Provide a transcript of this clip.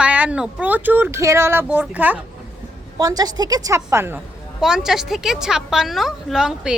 52, প্রচুর ঘেরওয়ালা বোরখা, 50 থেকে 56, 50 থেকে 56 লং পেয়ে।